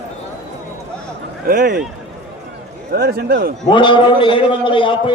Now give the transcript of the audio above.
మూడవ రౌండ్ 750.